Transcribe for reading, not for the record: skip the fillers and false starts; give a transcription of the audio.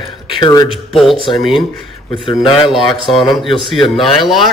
Carriage bolts, I mean, with their nylocks on them. You'll see a nylock.